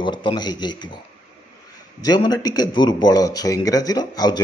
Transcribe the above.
ପରିବର୍ତ୍ତନ ହେଇଯାଇଥିବ। ଯେଉଁମାନେ ଟିକେ ଦୁର୍ବଳ ଅଛ ଇଂରାଜୀର ଆଉ।